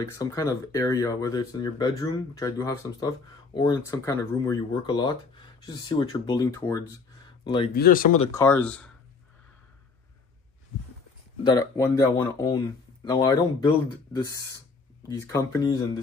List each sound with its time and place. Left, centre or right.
0.1 s speech: centre
7.7 s speech: left
8.3 s speech: centre
11.4 s speech: centre